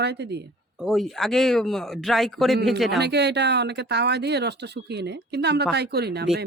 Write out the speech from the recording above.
কড়াইতে দিয়ে। ওই আগে ড্রাই করে ভেজে নাও। অনেকে এটা অনেকে তাওয়ায় দিয়ে রসটা শুকিয়ে নেয়, কিন্তু আমরা তাই করি না, আমরা।